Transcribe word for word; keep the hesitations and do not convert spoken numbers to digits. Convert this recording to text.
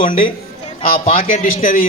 ఆ pocket dictionary.